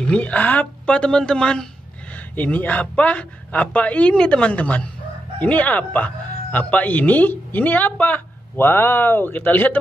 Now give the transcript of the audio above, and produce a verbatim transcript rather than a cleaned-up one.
Ini apa teman-teman? Ini apa? Apa ini teman-teman? Ini apa? Apa ini? Ini apa? Wow, kita lihat.